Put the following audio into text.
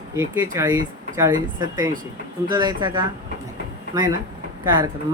41 40 87. तुमचा द्यायचा का? नाही, नाही ना? काय हरकत नाही.